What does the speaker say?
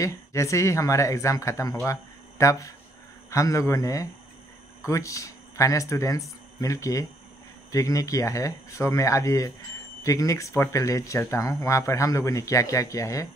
जैसे ही हमारा एग्ज़ाम ख़त्म हुआ तब हम लोगों ने कुछ फाइनल स्टूडेंट्स मिलके पिकनिक किया है। सो मैं अभी पिकनिक स्पॉट पे ले चलता हूँ, वहाँ पर हम लोगों ने क्या क्या किया है।